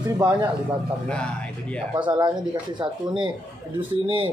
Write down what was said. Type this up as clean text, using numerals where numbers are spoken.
Banyak di Batam. Nah, itu dia. Apa salahnya dikasih satu nih industri ini?